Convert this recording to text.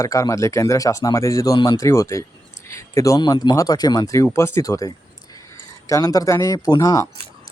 सरकारमधले, केंद्र शासनामध्ये जे दोन मंत्री होते, ते दोन महत्त्वाचे मंत्री उपस्थित होते. त्यानंतर त्यांनी पुन्हा.